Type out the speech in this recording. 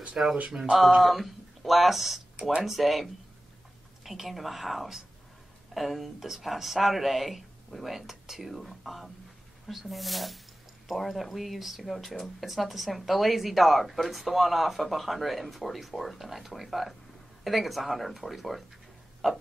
Establishments? Last Wednesday, he came to my house, and this past Saturday, we went to, what's the name of that bar that we used to go to? It's not the same, the Lazy Dog, but it's the one off of 144th and I-25. I think it's 144th. Up.